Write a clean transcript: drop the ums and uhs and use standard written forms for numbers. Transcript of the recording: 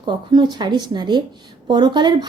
কখনো ছাড়িস না রে, পরকালের।